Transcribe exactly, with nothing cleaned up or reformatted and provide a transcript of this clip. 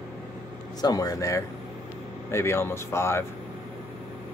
Somewhere in there. Maybe almost five.